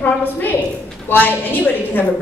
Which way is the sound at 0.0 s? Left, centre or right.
Left.